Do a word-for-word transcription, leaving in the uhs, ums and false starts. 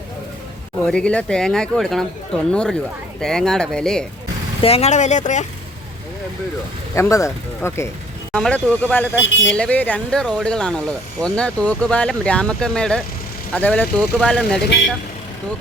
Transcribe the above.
ഒരു കിലോ തേങ്ങയ്ക്ക് കൊടുക്കണം തൊണ്ണൂറ് രൂപ. തേങ്ങയുടെ വിലയെ തേങ്ങയുടെ വില എത്രയാ? എൺപത്. ഓക്കെ. നമ്മുടെ തൂക്കുപാലത്ത് നിലവിൽ രണ്ട് റോഡുകളാണുള്ളത്. ഒന്ന് തൂക്കുപാലം രാമക്കൽമേട്, അതേപോലെ തൂക്കുപാലം നെടുങ്കണ്ടം.